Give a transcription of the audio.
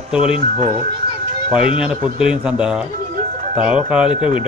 වලින් හෝ පයින් යන පුද්ගලයින් සඳහා තාවකාලික.